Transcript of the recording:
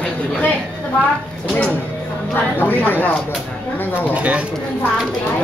โอเคสบาย ไม่ต้องหรอ โอเค 3ตี